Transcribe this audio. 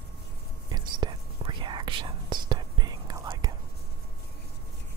Instant reactions to being like.